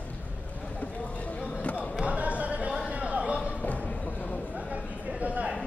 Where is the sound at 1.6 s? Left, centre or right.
Left.